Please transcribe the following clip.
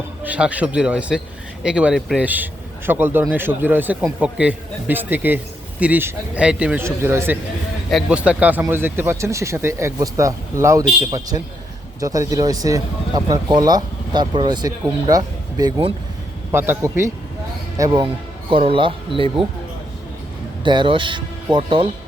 শাকসবজি রয়েছে, একেবারে ফ্রেশ সকল ধরনের সবজি রয়েছে। কমপক্ষে 20 থেকে 30 আইটেমের সবজি রয়েছে। এক বস্তা কাঁচামরিচ দেখতে পাচ্ছেন, সে সাথে এক বস্তা লাউ দেখতে পাচ্ছেন। যথারীতি রয়েছে আপনার কলা, তারপরে রয়েছে কুমড়া, বেগুন, পাতাকপি এবং করলা, লেবু, ঢেঁড়স, পটল।